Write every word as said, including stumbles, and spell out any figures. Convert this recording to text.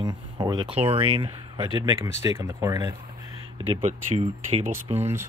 Or the chlorine. I did make a mistake on the chlorine. I, I did put two tablespoons.